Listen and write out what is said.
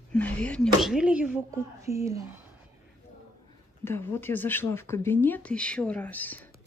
Наверное, неужели его купили? Да, вот я зашла в кабинет еще раз.